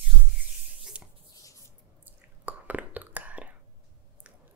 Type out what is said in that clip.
Cubro tu cara.